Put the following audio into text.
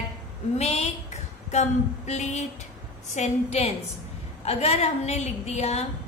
Make complete sentence. अगर हमने लिख दिया।